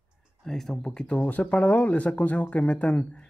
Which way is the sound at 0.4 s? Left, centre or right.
Centre.